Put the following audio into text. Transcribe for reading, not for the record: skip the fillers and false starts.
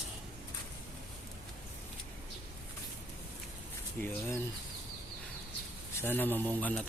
Yun. Sana mamunga na.